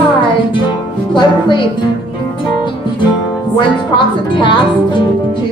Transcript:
Clover leaf. One's cross and pass.